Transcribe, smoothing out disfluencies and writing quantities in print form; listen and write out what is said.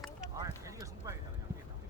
아, 대리가 승부해야겠다 그냥. 안 되겠다.